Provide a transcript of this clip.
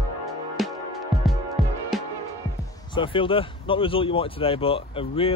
So Fielder, not the result you wanted today, but a really,